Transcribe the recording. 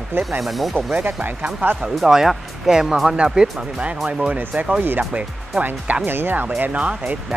Clip này mình muốn cùng với các bạn khám phá thử coi á, cái em Honda Beat mà phiên bản 2020 này sẽ có gì đặc biệt. Các bạn cảm nhận như thế nào về em nó thì để.